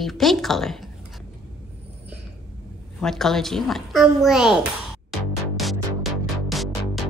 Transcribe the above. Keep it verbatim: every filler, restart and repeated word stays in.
Paint color. What color do you want? I'm red.